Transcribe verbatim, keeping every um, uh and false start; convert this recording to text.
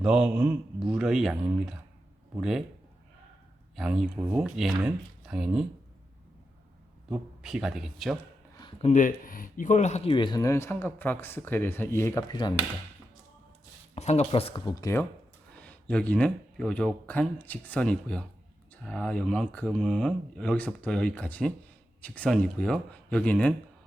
넣은 물의 양입니다. 물의 양이고 얘는 당연히 높이가 되겠죠. 근데 이걸 하기 위해서는 삼각 플라스크에 대해서 이해가 필요합니다. 삼각 플라스크 볼게요. 여기는 뾰족한 직선이고요. 자, 요만큼은 여기서부터 여기까지 직선이고요. 여기는